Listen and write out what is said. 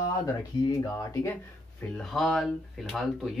रखिएगा, ठीक है। फिलहाल तो ये।